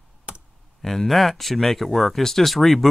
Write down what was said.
And that should make it work. Just reboot.